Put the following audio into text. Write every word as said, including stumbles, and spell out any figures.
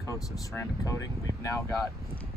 Coats of ceramic coating. We've now got